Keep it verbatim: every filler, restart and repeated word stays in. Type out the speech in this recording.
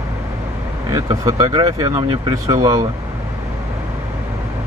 Это фотография она мне присылала.